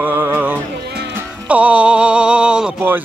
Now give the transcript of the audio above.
World. All the boys.